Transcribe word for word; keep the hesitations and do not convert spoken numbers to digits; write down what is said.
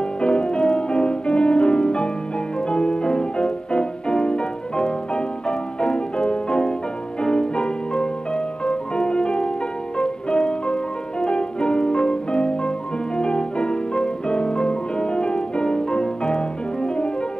(no speech)